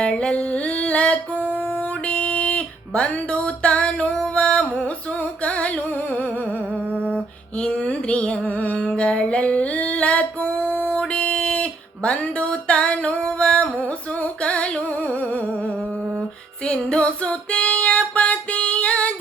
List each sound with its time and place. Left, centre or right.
0.0 s singing: left
2.0 s music: left
5.4 s singing: left
7.6 s music: centre; by 10.9 s left
10.9 s a sound: left
14.4 s music: left
16.6 s female singing: left